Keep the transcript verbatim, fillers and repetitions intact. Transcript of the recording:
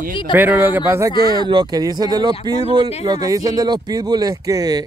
Pero lo que pasa es que lo que dicen de los pitbull, lo que dicen de los pitbull es que.